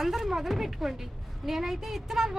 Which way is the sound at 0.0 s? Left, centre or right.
Centre.